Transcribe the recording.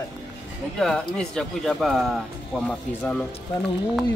Unajua mimi sijakuja hapa kwa mapizano. Bana huyu.